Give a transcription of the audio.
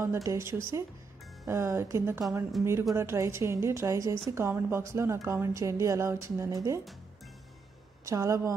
ఉందో టేస్ట్ చూసి కింద కామెంట్, మీరు కూడా ట్రై చేయండి. ట్రై చేసి కామెంట్ బాక్స్లో నాకు కామెంట్ చేయండి ఎలా వచ్చింది అనేది. చాలా బాగుంది.